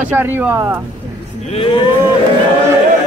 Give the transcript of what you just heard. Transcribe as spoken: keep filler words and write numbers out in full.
Allá arriba.